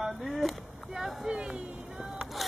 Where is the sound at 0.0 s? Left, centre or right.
Centre.